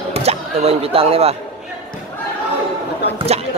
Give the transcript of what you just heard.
ចាក់ទៅវិញពីតឹងនេះបាទចាក់។